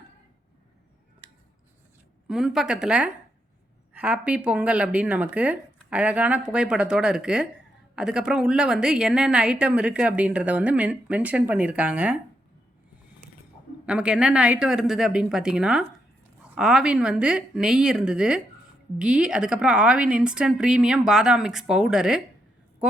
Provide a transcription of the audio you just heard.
முன்பக்கத்தில் happy Pongal அப்படின்னு நமக்கு அழகான புகைப்படத்தோடு இருக்குது. அதுக்கப்புறம் உள்ளே வந்து என்னென்ன ஐட்டம் இருக்குது அப்படின்றத வந்து மென்ஷன் பண்ணியிருக்காங்க. நமக்கு என்னென்ன ஐட்டம் இருந்தது அப்படின்னு பார்த்தீங்கன்னா, ஆவின் வந்து நெய் இருந்தது, கீ, அதுக்கப்புறம் ஆவின் இன்ஸ்டன்ட் ப்ரீமியம் பாதாம் மிக்ஸ் பவுடரு.